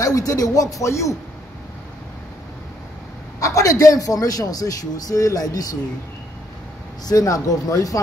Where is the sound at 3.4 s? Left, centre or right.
Left.